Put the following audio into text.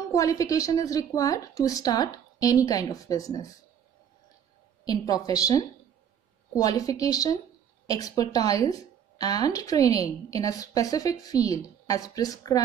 Qualification is required to start any kind of business. In profession, qualification, expertise and training in a specific field as prescribed.